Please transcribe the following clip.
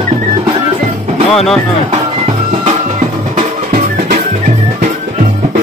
No, no, no.